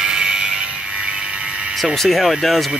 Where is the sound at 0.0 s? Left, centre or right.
Centre.